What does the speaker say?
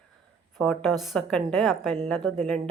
ഫോട്ടോസൊക്കെ ഉണ്ട്. അപ്പോൾ എല്ലാതും ഇതിലുണ്ട്.